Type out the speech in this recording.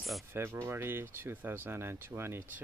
Of February 2022.